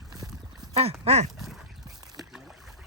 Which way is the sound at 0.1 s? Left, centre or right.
Centre.